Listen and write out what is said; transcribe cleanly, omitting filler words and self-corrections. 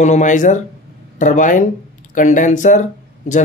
Economiser, turbine, condenser,